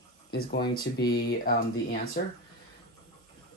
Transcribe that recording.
Is going to be the answer.